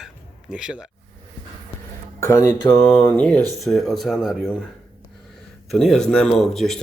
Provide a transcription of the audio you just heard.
Niech się da. Kochani, to nie jest oceanarium. To nie jest Nemo gdzieś.